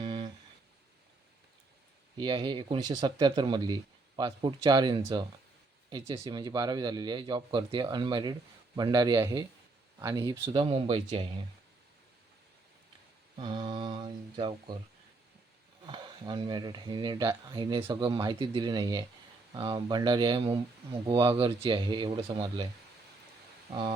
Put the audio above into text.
ही आहे 1977मधली, 5 फूट 4 inch, HSC म्हणजे 12वी झालेली आहे, जॉब करते, अनमॅरिड, भंडारी आहे आणि ही सुद्धा मुंबईची आहे. जावकर, अनमॅरिड. हिने सगळं माहितीच दिली नाही आहे. भंडारी आहे, गुहागरची आहे एवढं समजलं आहे.